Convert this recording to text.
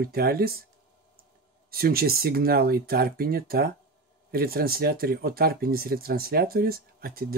Pultelis siunčia signalą į tarpinį tą retransliatorių, o tarpinis retransliatorius.